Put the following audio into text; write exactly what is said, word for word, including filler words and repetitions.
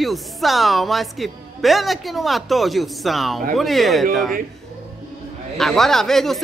Gilson, mas que pena que não matou, Gilson. Bonita. Agora a vez do